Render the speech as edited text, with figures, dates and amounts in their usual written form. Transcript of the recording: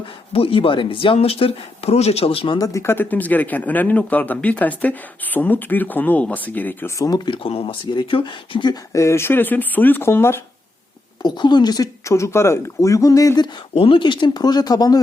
Bu ibaremiz yanlıştır. Proje çalışmalarında dikkat etmemiz gereken önemli noktalardan bir tanesi de somut bir konu olması gerekiyor. Somut bir konu olması gerekiyor. Çünkü şöyle söyleyeyim, soyut konular okul öncesi çocuklara uygun değildir. Onu geçtim, proje tabanlı.